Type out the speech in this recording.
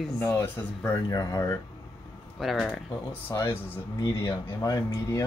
No, it says burn your heart. Whatever. What size is it? Medium. Am I a medium?